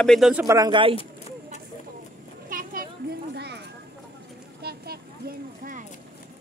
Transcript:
Sabi doon sa barangay. Kekek Gengay. Kekek Gengay.